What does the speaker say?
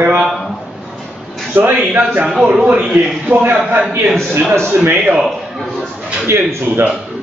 吗？所以那讲过，如果你眼光要看电池，那是没有电阻的。